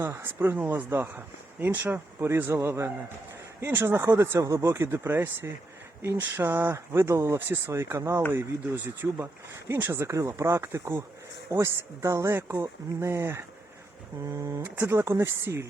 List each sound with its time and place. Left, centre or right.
0.2 s speech: right
2.2 s speech: right
4.4 s speech: right
8.3 s speech: right
12.5 s speech: right
13.1 s speech: right